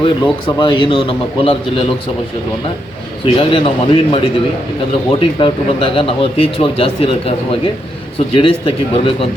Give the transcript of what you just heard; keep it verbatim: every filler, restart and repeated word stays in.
ಲೋಕಸಭಾ ಏನು ನಮ್ಮ ಕೋಲಾರ ಜಿಲ್ಲೆ ಲೋಕಸಭಾ ಕ್ಷೇತ್ರವನ್ನು ಸೊ ಈಗಾಗಲೇ ನಾವು ಮನವಿಯನ್ನು ಮಾಡಿದ್ದೀವಿ. ಯಾಕಂದರೆ ವೋಟಿಂಗ್ ಫ್ಯಾಕ್ಟ್ರ್ ಬಂದಾಗ ನಾವು ಅತಿ ಹೆಚ್ಚುವಾಗಿ ಜಾಸ್ತಿ ಇರೋ ಕಾರಣವಾಗಿ so J D S ತಕ್ಕಿಗೆ ಬರಬೇಕು ಅಂತ.